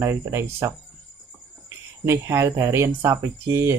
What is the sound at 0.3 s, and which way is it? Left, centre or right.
Speech, right.